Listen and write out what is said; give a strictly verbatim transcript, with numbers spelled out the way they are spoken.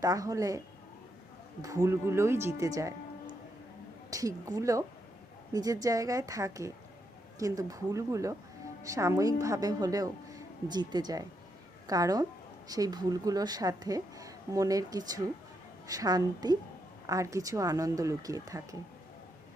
তাহলে ভুলগুলোই জিতে যায়। ঠিকগুলো নিজের জায়গায় থাকে, কিন্তু ভুলগুলো সাময়িকভাবে হলেও জিতে যায়, কারণ সেই ভুলগুলোর সাথে মনের কিছু শান্তি আর কিছু আনন্দ লুকিয়ে থাকে।